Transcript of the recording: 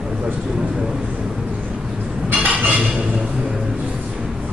(no speech)